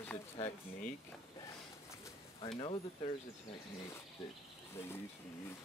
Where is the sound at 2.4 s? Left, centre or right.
Centre.